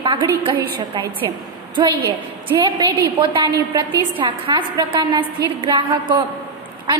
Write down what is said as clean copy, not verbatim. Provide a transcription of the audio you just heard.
પાઘડી કહી શકાય છે. જોઈએ, જે પેઢી પોતાની પ્રતિષ્ઠા ખાસ પ્રકારના સ્થિર ગ્રાહકો.